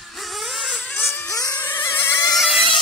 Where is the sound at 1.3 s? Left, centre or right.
Left.